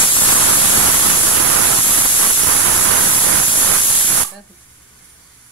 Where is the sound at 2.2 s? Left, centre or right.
Right.